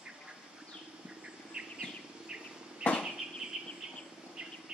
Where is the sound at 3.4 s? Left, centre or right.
Right.